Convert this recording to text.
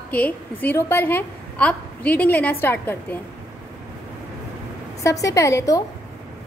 के 0 पर हैं। अब रीडिंग लेना स्टार्ट करते हैं। सबसे पहले तो।